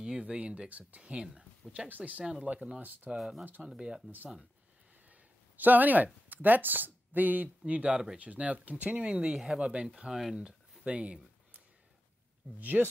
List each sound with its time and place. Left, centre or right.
0.0 s speech: right
0.7 s speech: right
1.9 s speech: right
2.3 s speech: right
2.8 s speech: right
3.2 s speech: centre
5.1 s a sound: right
6.2 s speech: right
7.6 s speech: right
8.9 s speech: right
10.0 s speech: centre
10.9 s a sound: right
12.5 s speech: right